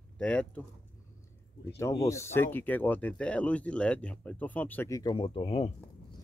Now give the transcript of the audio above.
Teto. Então você que quer, ó, tem até luz de LED, rapaz. Tô falando pra você aqui que é o motorhome.